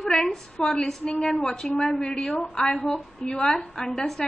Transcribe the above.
Friends, for listening and watching my video. I hope you are understanding.